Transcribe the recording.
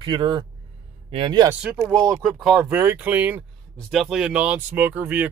Computer. And yeah, super well-equipped car, very clean. It's definitely a non-smoker vehicle.